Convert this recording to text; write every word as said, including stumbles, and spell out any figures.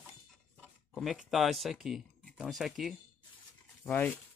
Como é que tá isso aqui. Então isso aqui vai.